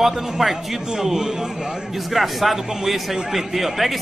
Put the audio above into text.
Vota num partido desgraçado como esse aí, o PT, ó. Pega.